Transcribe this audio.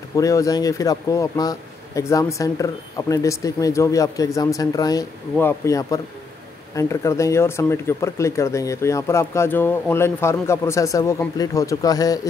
पूरे हो जाएंगे। फिर आपको अपना एग्ज़ाम सेंटर, अपने डिस्ट्रिक्ट में जो भी आपके एग्ज़ाम सेंटर आए वो आप यहाँ पर एंटर कर देंगे और सबमिट के ऊपर क्लिक कर देंगे। तो यहाँ पर आपका जो ऑनलाइन फार्म का प्रोसेस है वो कंप्लीट हो चुका है।